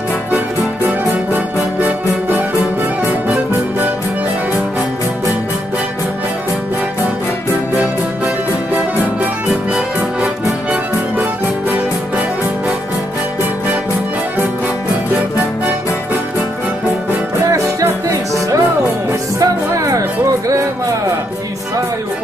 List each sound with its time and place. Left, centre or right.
1.3 s music: right
17.5 s music: right